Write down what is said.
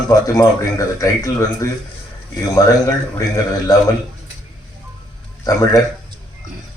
பாத்திமா அப்படின்றது டைட்டில் வந்து இரு மதங்கள் அப்படிங்கிறது இல்லாமல் தமிழர்.